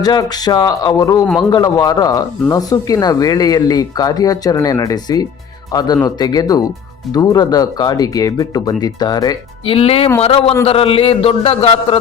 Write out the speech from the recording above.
ರಜಾಕ್ ಶಾ ಅವರು ಮಂಗಳವಾರ ನಸುಕಿನ ವೇಳೆಯಲ್ಲಿ ಕಾರ್ಯಾಚರಣೆ ನಡೆಸಿ ಅದನ್ನು ತೆಗೆದು ದೂರದ ಕಾಡಿಗೆ ಬಿಟ್ಟು ಬಂದಿದ್ದಾರೆ. ಇಲ್ಲಿ ಮರವೊಂದರಲ್ಲಿ ದೊಡ್ಡ ಗಾತ್ರದ.